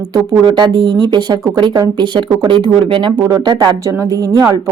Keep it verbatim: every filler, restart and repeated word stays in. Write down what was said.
তো পুরোটা দিইনি প্রেশার কুকারে, কারণ প্রেশার কুকারেই ধরবে না পুরোটা, তার জন্য দিইনি, অল্প।